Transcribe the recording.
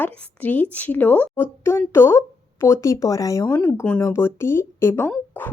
স্ত্রী ছিল অত্যন্ত পতিপরায়ণ, গুণবতী এবং।